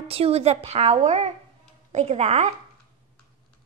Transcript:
To the power, like that.